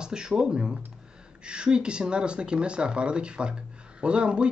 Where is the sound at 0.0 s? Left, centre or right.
Centre.